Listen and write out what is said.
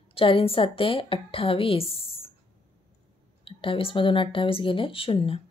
4 7 28, 28मधून 28 गेले 0.